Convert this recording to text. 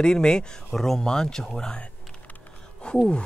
शरीर में रोमांच हो रहा है।